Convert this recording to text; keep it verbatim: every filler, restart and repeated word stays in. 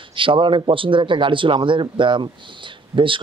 সবার অনেক পছন্দের একটা গাড়ি ছিল আমাদের। বেশ।